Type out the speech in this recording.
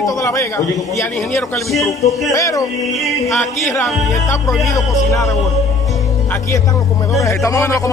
De la Vega y al ingeniero Kelvin Cruz. Pero aquí, Randy, está prohibido cocinar hoy. Aquí están los comedores. Estamos viendo los